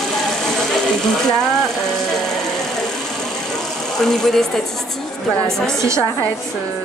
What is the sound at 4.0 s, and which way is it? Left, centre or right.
Speech, centre.